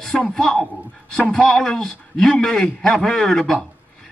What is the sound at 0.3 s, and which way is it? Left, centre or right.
A man's voice, centre.